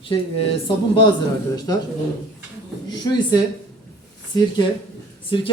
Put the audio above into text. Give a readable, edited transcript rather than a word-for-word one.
Sabun bazdır arkadaşlar. Şu ise sirke. Sirke.